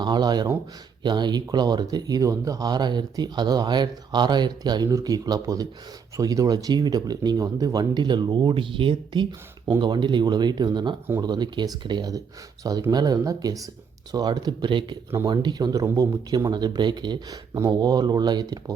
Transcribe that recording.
4000 ஈக்குவலாக வருது. இது வந்து 6000, அதாவது 6500க்கு ஈக்குவலாக போகுது. ஸோ இதோட GVW நீங்கள் வந்து வண்டியில் லோடு ஏற்றி உங்கள் வண்டியில் இவ்வளோ வெயிட் இருந்ததுன்னா உங்களுக்கு வந்து கேஸ் கிடையாது. ஸோ அதுக்கு மேலே இருந்தால் கேஸு. ஸோ அடுத்து பிரேக்கு. நம்ம வண்டிக்கு வந்து ரொம்ப முக்கியமானது பிரேக்கு. நம்ம ஓவர்லோடெலாம் ஏற்றிட்டு போகிறோம்.